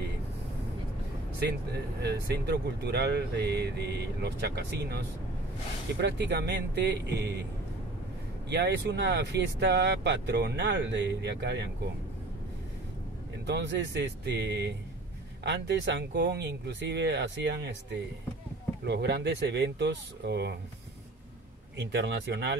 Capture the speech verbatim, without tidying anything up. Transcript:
Centro Cultural de, de los Chacasinos, que prácticamente eh, ya es una fiesta patronal de, de acá de Ancón. Entonces, este, antes Ancón inclusive hacían este, los grandes eventos oh, internacionales.